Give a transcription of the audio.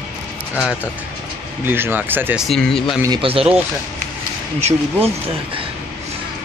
А этот ближнего. Кстати, я с ним вами не поздоровался. Ничего не был. Так.